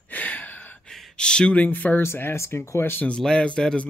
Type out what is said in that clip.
Shooting first, asking questions last. That is